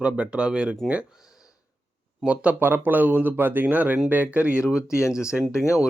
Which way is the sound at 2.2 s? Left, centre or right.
Right.